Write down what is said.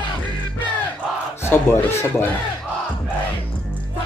Só bora, só bora.